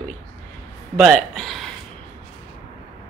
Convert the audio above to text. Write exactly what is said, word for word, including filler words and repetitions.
But.